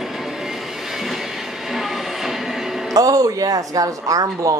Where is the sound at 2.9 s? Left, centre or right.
Right.